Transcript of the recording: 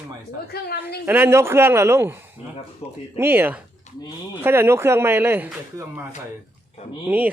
โอ้ยเครื่องลำยัง อันนั้นยกเครื่องเหรอลุง มีครับพวกที่ มีเหรอ นี่ เขาจะยกเครื่องใหม่เลย แต่เครื่องมาใส่ มี